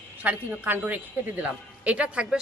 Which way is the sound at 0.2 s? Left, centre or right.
Right.